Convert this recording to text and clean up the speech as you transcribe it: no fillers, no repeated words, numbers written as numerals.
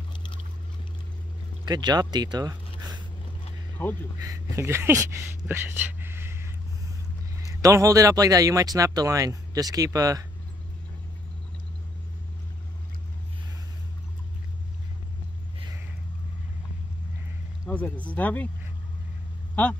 Good job, Tito. Told you. Got it. Don't hold it up like that. You might snap the line. Just keep How's it? Is it heavy? Huh?